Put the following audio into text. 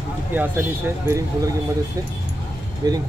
कितनी आसानी से बेरिंग पुलर की मदद से बेरिंग।